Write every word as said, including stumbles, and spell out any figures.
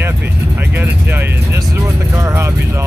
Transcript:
Epic. I gotta tell you, this is what the car hobby is all